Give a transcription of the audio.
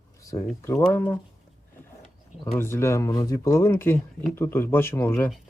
Все, відкриваємо, розділяємо на дві половинки, і тут ось бачимо вже.